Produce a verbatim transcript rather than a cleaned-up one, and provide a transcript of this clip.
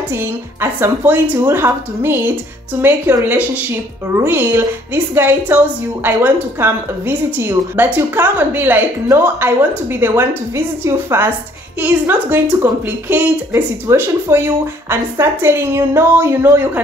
At some point you will have to meet to make your relationship real. This guy tells you, I want to come visit you, but you come and be like, no, I want to be the one to visit you first. He is not going to complicate the situation for you and start telling you, no, you know, you can.